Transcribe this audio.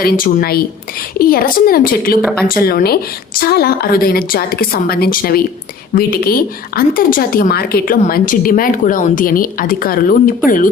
విస్తరించి ఉన్నాయి. ఈ ఎర్రచందనం చెట్లు ప్రపంచంలోనే చాలా అరుదైన జాతికి సంబంధించినవి. వీటికి అంతర్జాతీయ మార్కెట్లో మంచి డిమాండ్ కూడా ఉంది అని అధికారులు, నిపుణులు.